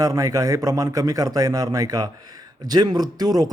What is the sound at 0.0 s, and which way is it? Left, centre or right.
Speech, right.